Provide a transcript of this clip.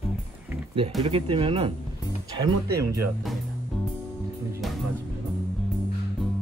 네, 이렇게 뜨면은 잘못된 용지가 뜹니다. 용지가 안 맞으면.